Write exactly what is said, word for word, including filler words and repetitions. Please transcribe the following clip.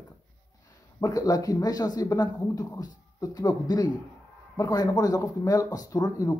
Marka laakiin meeshaas iyo banaanka kuma tukan kartid, dadkii baa ku dilaya. Marka waxay noqonaysaa qofki meel asturan inuu.